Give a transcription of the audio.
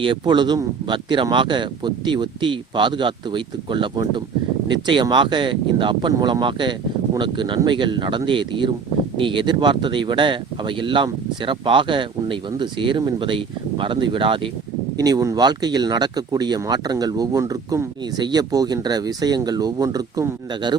எப்பொழுதும் பத்திரமாக பொத்தி ஒத்தி பாதுகாத்து வைத்துக் கொள்ள வேண்டும். நிச்சயமாக இந்த அப்பன் மூலமாக உனக்கு நன்மைகள் நடந்தே தீரும். நீ எதிர்பார்த்ததை விட அவையெல்லாம் சிறப்பாக உன்னை வந்து சேரும் என்பதை மறந்து விடாதே. இனி உன் வாழ்க்கையில் நடக்கக்கூடிய மாற்றங்கள் ஒவ்வொன்றுக்கும், நீ செய்ய போகின்ற விஷயங்கள் ஒவ்வொன்றுக்கும் இந்த